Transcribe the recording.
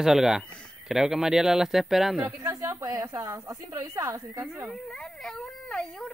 Olga, creo que Mariela la está esperando. ¿Pero qué canción, pues? O sea, así improvisada, sin canción. Una y un.